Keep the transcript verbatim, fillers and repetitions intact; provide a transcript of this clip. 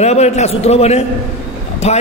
બરાબર? એટલે આ સૂત્ર બને. ફાઈ.